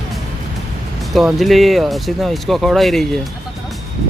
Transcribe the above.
તો અંજલિ હર્ષિતને હિંચકો ખવડાવી રહી છે.